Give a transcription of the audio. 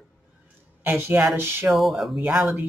And she had a show, a reality